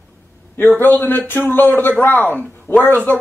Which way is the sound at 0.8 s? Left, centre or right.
Left.